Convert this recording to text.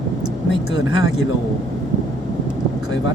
ไม่เกิน 5 กิโล เคยวัด